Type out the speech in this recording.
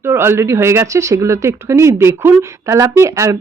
Already হয়ে গেছে, সেগুলোতে একটুখানি দেখুন, তাহলে আপনি।